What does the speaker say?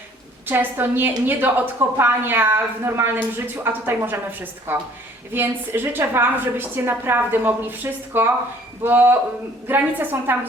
Często nie do odkopania w normalnym życiu, a tutaj możemy wszystko. Więc życzę Wam, żebyście naprawdę mogli wszystko, bo granice są tam,